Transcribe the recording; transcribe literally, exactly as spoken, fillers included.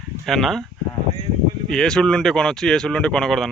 ఏనా ఏ సుళ్ళు ఉంటే కొనొచ్చు, ఏ సుళ్ళు ఉంటే కొనకూడదు.